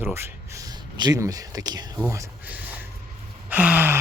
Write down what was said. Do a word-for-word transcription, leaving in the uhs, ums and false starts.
Грошей. Джинми такі. Вот.